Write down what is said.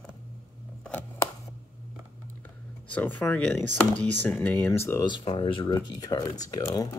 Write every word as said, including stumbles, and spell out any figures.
So far, getting some decent names, though, as far as rookie cards go.